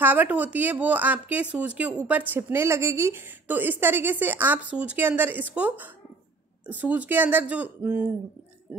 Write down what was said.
लिखावट होती है वो आपके शूज़ के ऊपर छिपने लगेगी। तो इस तरीके से आप शूज़ के अंदर इसको, शूज़ के अंदर जो